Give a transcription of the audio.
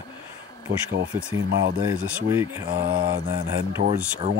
Push a couple 15-mile days this week, and then heading towards Irwin.